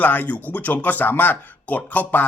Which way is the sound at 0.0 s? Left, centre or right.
Left.